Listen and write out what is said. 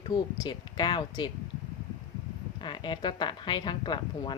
ธูป797แอดก็ตัดให้ทั้งกลับหัว